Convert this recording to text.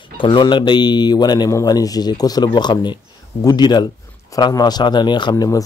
Kon loolu nag day wane ne moom Aliou Cissé coach la boo xam ne guddi daal franchement changé na li nga xam ne mooy.